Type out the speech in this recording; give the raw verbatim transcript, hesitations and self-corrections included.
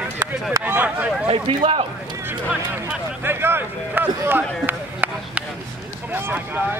Hey, be loud. Hey guys,